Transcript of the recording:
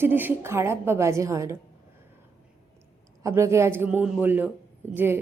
জিনিসই খারাপ বা বাজে হয় না। আপনাকে আজকে মন বলল যে।